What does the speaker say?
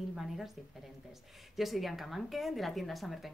Mil maneras diferentes. Yo soy Bianca Manque, de la tienda Summertime.